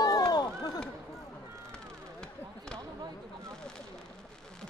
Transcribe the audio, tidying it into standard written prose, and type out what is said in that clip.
あのライトが眩しい。